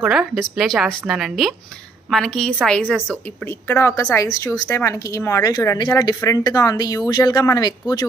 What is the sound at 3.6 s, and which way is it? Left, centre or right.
Speech, left.